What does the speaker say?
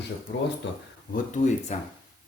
Дуже просто готується.